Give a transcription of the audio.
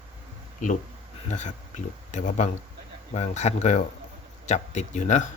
หลุดนะครับหลุดแต่ว่าบางท่านก็ จับติดอยู่นะ